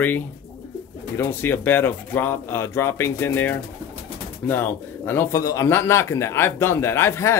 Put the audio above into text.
You don't see a bed of droppings in there. Now, I know I'm not knocking that. I've done that. I've had